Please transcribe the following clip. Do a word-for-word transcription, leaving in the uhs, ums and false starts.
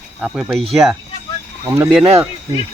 આપણે પૈસા અમને બેને.